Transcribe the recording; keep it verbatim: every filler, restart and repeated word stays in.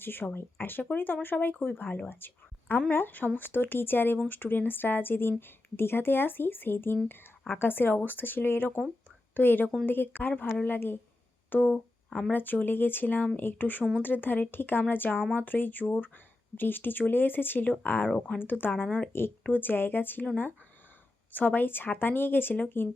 সবাই? আশা করি তোমরা সবাই খুবই ভালো আছো। আমরা সমস্ত টিচার এবং স্টুডেন্টসরা যেদিন দীঘাতে আসি সেই দিন আকাশের অবস্থা ছিল এরকম। তো এরকম দেখে কার ভালো লাগে? তো আমরা চলে গেছিলাম একটু সমুদ্রের ধারে। ঠিক আমরা যাওয়া মাত্রই জোর বৃষ্টি চলে এসেছিলো, আর ওখানে তো দাঁড়ানোর একটু জায়গা ছিল না। সবাই ছাতা নিয়ে গেছিলো, কিন্তু।